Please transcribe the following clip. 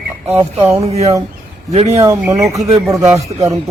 آفتاں آؤن گیاں جیہڑیاں منکھ دے برداشت کرن توں۔